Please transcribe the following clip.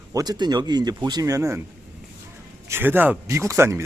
어쨌든 여기 이제 보시면은 죄다 미국산입니다.